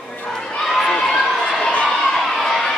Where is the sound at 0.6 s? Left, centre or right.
Centre.